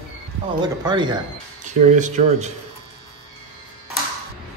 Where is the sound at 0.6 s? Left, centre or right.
Centre.